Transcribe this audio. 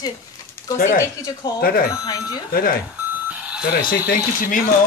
Go say thank you to Cole behind you. Dai Dai. Dai, say thank you to Mimo.